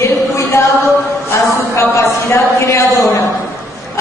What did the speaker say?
El cuidado a su capacidad creadora.